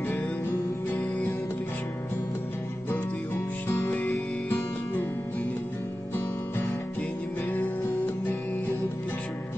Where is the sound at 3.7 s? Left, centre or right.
Left.